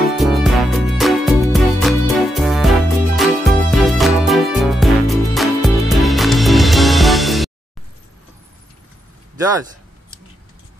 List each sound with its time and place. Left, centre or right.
0.1 s music: centre